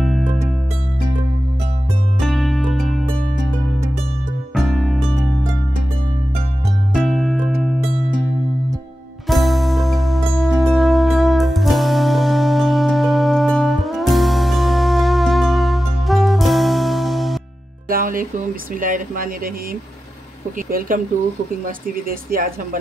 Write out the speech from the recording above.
अस्सलामुअलैकुम, बिस्मिल्लाहिर्रहमानिर्रहीम। Welcome to cooking Masti with Desi. आज हम।